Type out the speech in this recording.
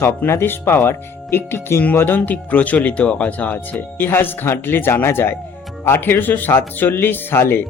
স্বপ্নাদেশ পাওয়ার একটি কিংবদন্তি প্রচলিত কথা আছে। ইতিহাস ঘাঁটলে জানা যায় 1847 সালে।